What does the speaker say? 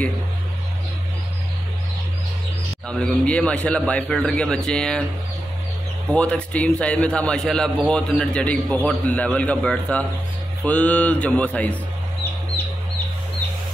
अस्सलाम वालेकुम। ये माशाल्लाह बाई फिल्टर के बच्चे हैं, बहुत एक्सट्रीम साइज़ में था माशाल्लाह, बहुत एनर्जेटिक, बहुत लेवल का बर्ड था, full jumbo size.